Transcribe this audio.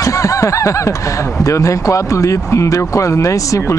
Deu nem 4 litros, não deu quando, nem 5 litros.